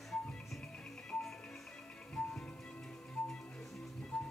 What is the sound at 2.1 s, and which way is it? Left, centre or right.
Music, centre.